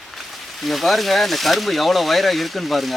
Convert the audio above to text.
இங்கே பாருங்க, இந்த கரும்பு எவ்வளோ உயரம் இருக்குன்னு பாருங்க.